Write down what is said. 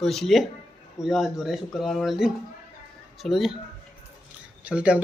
तो इसलिए पूजा आज हो रहा है शुक्रवार वाले दिन। चलो जी चलते हैं।